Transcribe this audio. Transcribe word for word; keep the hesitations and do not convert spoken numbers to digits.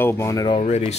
On it already.